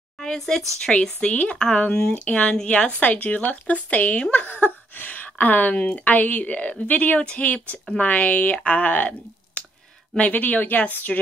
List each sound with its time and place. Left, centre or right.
0.2 s speech: centre
2.2 s speech: left
3.0 s speech: left